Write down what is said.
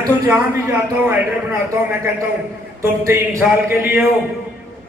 तो जहां भी जाता हूँ हेडर बनाता हूँ, मैं कहता हूँ तुम 3 साल के लिए हो।